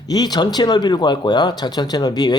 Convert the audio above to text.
이 전체 넓이를 구할 거야. 자, 전체 넓이.